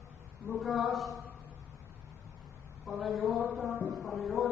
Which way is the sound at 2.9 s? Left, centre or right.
Centre.